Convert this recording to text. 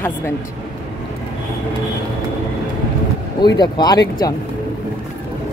Husband. ওই দেখো আরেকজন।